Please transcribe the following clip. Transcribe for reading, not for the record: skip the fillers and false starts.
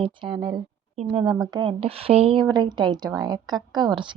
Channel. ഇന്ന് നമുക്ക് എന്റെ ഫേവറേറ്റ് ഐറ്റമായ കക്ക കുറച്ച്.